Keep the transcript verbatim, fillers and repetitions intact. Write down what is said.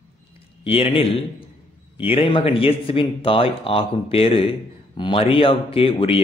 ஏனெனில் இறைமகன் இயேசுவின் தாய் ஆகும் பேறு மரியாவுக்கே உரியது.